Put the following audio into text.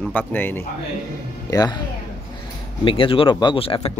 4-nya ini ya. Mic-nya juga udah bagus, efeknya.